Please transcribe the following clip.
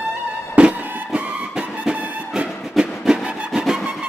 (no speech)